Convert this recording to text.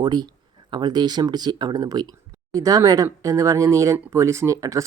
ഓടി. അവൾ ദേഷ്യം പിടിച്ച് അവിടുന്ന് പോയി. ഇതാ മേഡം എന്ന് പറഞ്ഞ് നീലൻ പോലീസിന് അഡ്രസ്സ്.